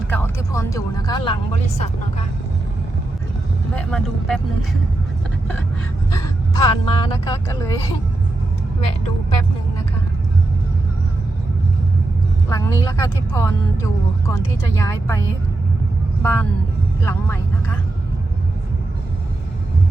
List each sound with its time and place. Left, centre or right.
0.1 s speech: centre; by 2.2 s left
3.8 s speech: centre
6.1 s speech: centre
12.5 s speech: centre
16.2 s speech: centre